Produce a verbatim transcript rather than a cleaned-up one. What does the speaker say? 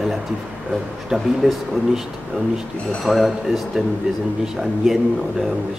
Relativ äh, stabil ist und nicht, und nicht überteuert ist, denn wir sind nicht an Yen oder irgendwelche.